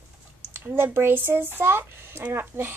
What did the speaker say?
The braces set. I got the